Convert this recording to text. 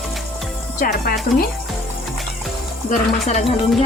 4 पाया तुम्ही गरम मसाला घालून घ्या.